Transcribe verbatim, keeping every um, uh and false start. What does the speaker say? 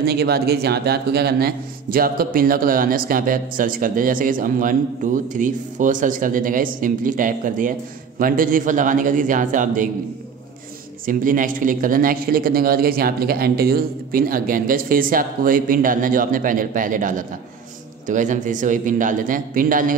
करने के बाद गाइस यहाँ पे आपको क्या करना है, जो आपका पिन लॉक लगाना है उसको यहाँ पे आप सर्च कर दें। जैसे गाइस हम one two three four search कर देते हैं guys, simply type कर दिया है one two three four लगाने के बाद यहाँ से आप देख simply next click करते हैं। नेक्स्ट क्लिक करने के बाद गाइस यहाँ पे लिखा enter your pin again. Guys फिर से आपको वही पिन डालना है जो आपने पहले पहले डाला था। तो गाइस हम फिर से वही पिन डाल देते हैं। पिन डालने।